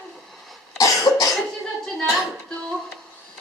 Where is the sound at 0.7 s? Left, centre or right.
Left.